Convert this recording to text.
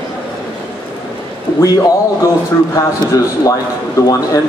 We all go through passages like the one.